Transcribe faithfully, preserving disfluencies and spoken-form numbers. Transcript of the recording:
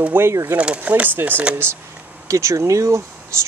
The way you're gonna replace this is get your new